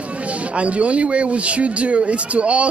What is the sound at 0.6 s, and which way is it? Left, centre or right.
Speech, right.